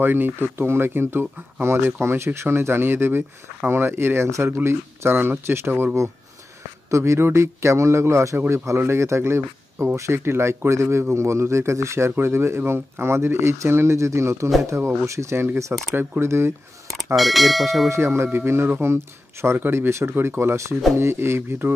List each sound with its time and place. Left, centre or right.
0.0 s speech: right
6.9 s speech: right
8.4 s speech: right
17.1 s speech: centre
17.8 s speech: right
19.6 s speech: right
19.9 s speech: right